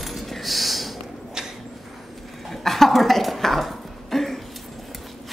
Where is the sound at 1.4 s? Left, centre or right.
Centre.